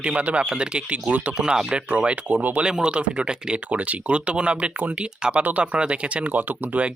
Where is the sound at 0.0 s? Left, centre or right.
Right.